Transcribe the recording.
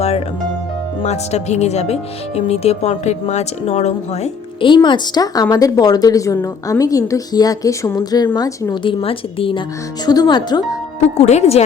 আর মাছটা ভেঙে যাবে। এমনিতে পমফ্রেট মাছ নরম হয়। এই মাছটা আমাদের বড়দের জন্য। আমি কিন্তু হিয়াকে সমুদ্রের মাছ, নদীর মাছ দিই না, শুধুমাত্র পুকুরের।